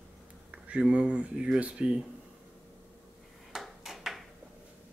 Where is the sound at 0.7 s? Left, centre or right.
Centre.